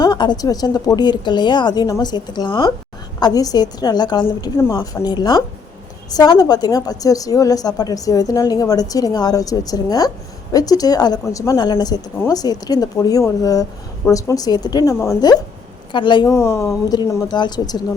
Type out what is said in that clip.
அரைச்சி வச்ச அந்த பொடி இருக்கு இல்லையா, அதையும் நம்ம சேர்த்துக்கலாம். அதையும் சேர்த்துட்டு நல்லா கலந்து விட்டுட்டு நம்ம ஆஃப் பண்ணிடலாம். சாதம் பார்த்திங்கன்னா பச்சை அரிசியோ இல்லை சாப்பாட்டு அரிசியோ எதுனாலும் நீங்கள் வடித்து நீங்கள் ஆற வச்சு வச்சுருங்க. வச்சுட்டு அதில் கொஞ்சமாக நல்லெண்ணெய் சேர்த்துக்கோங்க. சேர்த்துட்டு இந்த பொடியும் ஒரு ஸ்பூன் சேர்த்துட்டு நம்ம வந்து கடலையும் முந்திரி நம்ம தாளித்து வச்சுருந்தோம்.